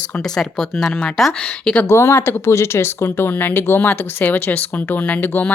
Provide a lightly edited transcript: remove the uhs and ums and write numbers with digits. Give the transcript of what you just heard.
చేసుకుంటే సరిపోతుందన్నమాట. ఇక గోమాతకు పూజ చేసుకుంటూ ఉండండి, గోమాతకు సేవ చేసుకుంటూ ఉండండి.